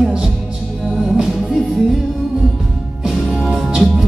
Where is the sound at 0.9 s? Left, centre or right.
Centre.